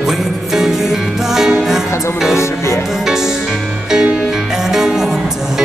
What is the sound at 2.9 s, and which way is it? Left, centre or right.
Music, centre.